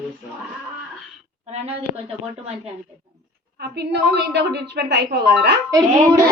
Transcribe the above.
ప్రణవ్ది కొంచెం బొట్టు మంచిగా అనిపిస్తుంది. ఆ పిన్ను మీద ఒకటి ఇచ్చి పెడితే అయిపోగలరా?